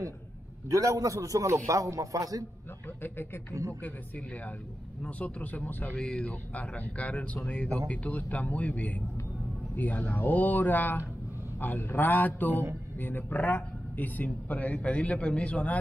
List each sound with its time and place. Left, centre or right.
0.7 s a man's voice: right
5.0 s a man's voice: left
5.9 s a man's voice: centre